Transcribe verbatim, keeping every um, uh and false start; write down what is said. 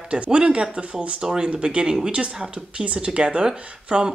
We don't get the full story in the beginning, we just have to piece it together from